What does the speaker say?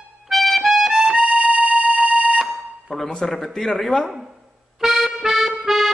Volvemos a repetir arriba.